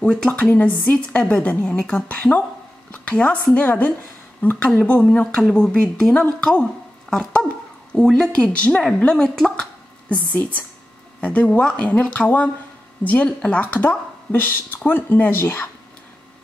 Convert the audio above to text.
ويطلق لينا الزيت ابدا، يعني كنطحنوا القياس اللي غادي نقلبوه، من نقلبوه بيدينا نلقاوه رطب ولا كيتجمع بلا ما يطلق الزيت. هذا هو يعني القوام ديال العقدة باش تكون ناجحة.